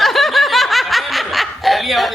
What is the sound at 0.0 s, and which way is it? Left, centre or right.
Snicker, centre.